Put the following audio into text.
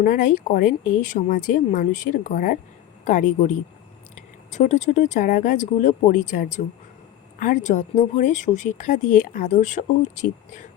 ওনারাই করেন এই সমাজে মানুষের গড়ার কারিগরি। ছোট ছোট চারাগাছগুলো পরিচর্যা আর যত্ন ভরে সুশিক্ষা দিয়ে আদর্শ ও।